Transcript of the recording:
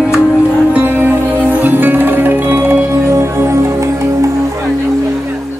(no speech)